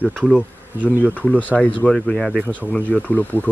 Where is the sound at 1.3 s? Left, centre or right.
Centre.